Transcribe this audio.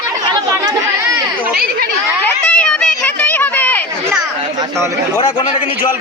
খেতেই হবে, খেতেই হবে। ওরা গোনাটা কিন্তু জল।